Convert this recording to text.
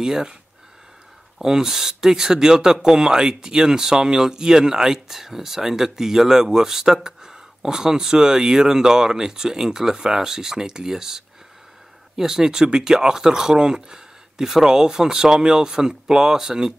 Leer. Ons teksgedeelte kom uit 1 Samuel 1 uit. Is eintlik die hele hoofstuk. Ons gaan so hier en daar net so enkele versies net lees. Eers net so 'n bietjie agtergrond. Die verhaal van Samuel vind plaas in die